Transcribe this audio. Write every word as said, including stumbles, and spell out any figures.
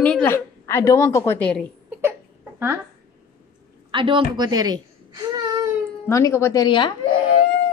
Need lah. I don't want Coco Terry. Huh? I don't want Coco Terry. No need Coco Terry, ah.